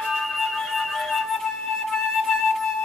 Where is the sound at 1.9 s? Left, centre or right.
Centre.